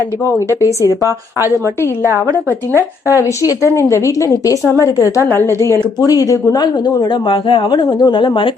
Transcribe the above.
கண்டிப்பா உங்ககிட்ட பேசியிருப்பா. அது மட்டும் இல்ல, அவனை பத்தின விஷயத்த இந்த வீட்டுல நீ பேசாம இருக்கிறது தான் நல்லது. எனக்கு புரியுது, குணால் வந்து உன்னோட மகன், அவனை வந்து உன்னால மறக்க